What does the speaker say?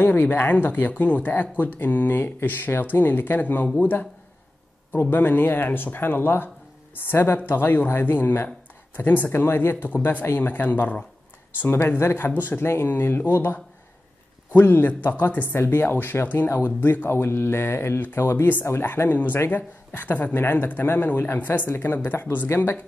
يبقى عندك يقين وتأكد ان الشياطين اللي كانت موجودة ربما ان هي يعني سبحان الله سبب تغير هذه الماء، فتمسك الماء ديت تكبها في اي مكان بره، ثم بعد ذلك هتبص تلاقي ان الأوضة كل الطاقات السلبية أو الشياطين أو الضيق أو الكوابيس أو الأحلام المزعجة اختفت من عندك تماما، والانفاس اللي كانت بتحدث جنبك.